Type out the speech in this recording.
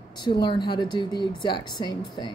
to learn how to do the exact same thing.